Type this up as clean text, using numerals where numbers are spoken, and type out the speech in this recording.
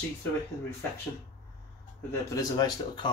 See through it in the reflection. But there is a nice little car.